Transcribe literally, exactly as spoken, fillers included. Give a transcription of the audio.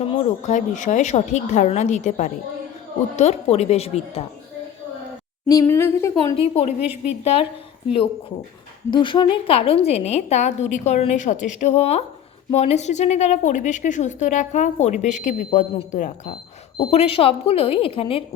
রক্ষার বিষয়ে সঠিক ধারণা দিতে পারে? উত্তর, পরিবেশবিদ্যা। নিম্নলিখিত কোনটি পরিবেশবিদ্যার লক্ষ্য? দূষণের কারণ জেনে তা দূরীকরণে সচেষ্ট হওয়া, বনসৃজনের দ্বারা পরিবেশকে সুস্থ রাখা, পরিবেশকে বিপদমুক্ত রাখা। উপরের সবগুলোই এখানের।